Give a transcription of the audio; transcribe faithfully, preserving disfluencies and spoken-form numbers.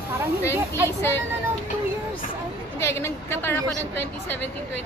Parang hindi. Ay, no, no, no, no, two years. Ay, Hindi, nag-Qatar ako ng twenty seventeen.